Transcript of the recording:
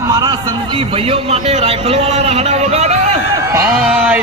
મારા સંતી ભાઈઓ માટે રાઇફલ વાળા રાહડા વગાડો ભાઈ.